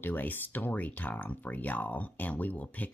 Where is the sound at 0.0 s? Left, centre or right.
Left.